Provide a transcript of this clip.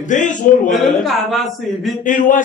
This whole world, Le le ka gare ga sebe. It was.